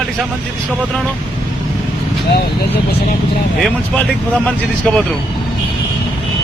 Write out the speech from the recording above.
సంబంధించి తీసుకోబోతున్నాను? ఏ మున్సిపాలిటీకి సంబంధించి తీసుకోబోతున్నావు?